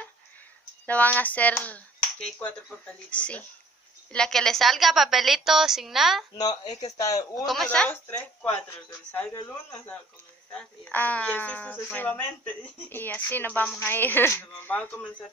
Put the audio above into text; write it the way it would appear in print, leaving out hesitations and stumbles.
Lo van a hacer. Aquí hay cuatro papelitos. Sí. La que le salga papelito sin nada. No, es que está 1, ¿Cómo está? 2, 3, 4. El que le salga el 1 se va a comenzar. Y así sucesivamente. Bueno. Y así nos vamos a ir. Vamos a comenzar.